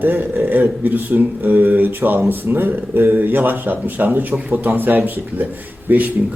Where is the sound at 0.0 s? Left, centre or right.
Right.